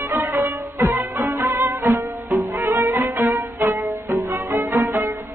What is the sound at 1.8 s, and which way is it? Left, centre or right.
Music, right.